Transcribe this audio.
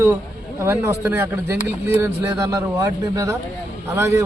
అవన్నీ వస్తున్నాయి. అక్కడ జంగిల్ క్లియరెన్స్ లేదన్నారు వాటి మీద. అలాగే.